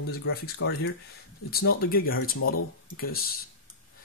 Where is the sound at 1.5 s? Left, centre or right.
Left.